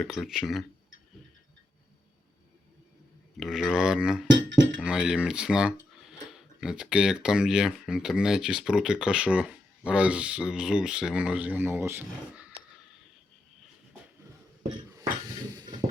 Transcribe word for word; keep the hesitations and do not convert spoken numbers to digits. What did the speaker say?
Викручене. Дуже гарно. Вона є міцна. Не таке, як там є в інтернеті з прутика, що раз взувся і воно зігнулося.